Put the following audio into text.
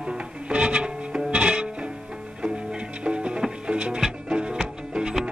(no speech)